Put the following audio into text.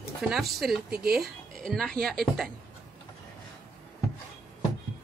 في نفس الاتجاه الناحية التانية.